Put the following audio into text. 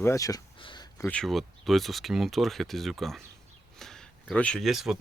Вечір. Короче, вот, дойцовский мотор Хитизюка. Короче, есть вот.